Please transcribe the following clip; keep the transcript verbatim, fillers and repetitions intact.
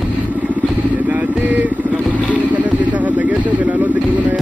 לדעתי אנחנו צריכים להיכנס מתחת לגשר ולעלות לכיוון הים.